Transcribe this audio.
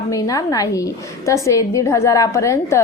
मिळणार नाही. तसेच 1,500पर्यंत.